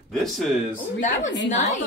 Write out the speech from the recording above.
This is... Ooh, that one's nice.